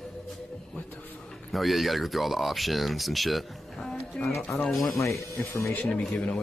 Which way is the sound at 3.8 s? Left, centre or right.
Centre.